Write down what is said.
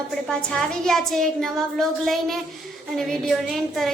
આપણે પાછા આવી ગયા છે એક નવા વ્લોગ લઈને અને વિડીયોને એન્ડ.